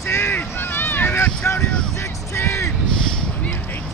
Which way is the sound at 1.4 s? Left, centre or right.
Left.